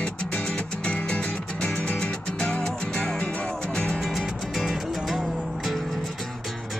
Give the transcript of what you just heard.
No, no, oh, alone.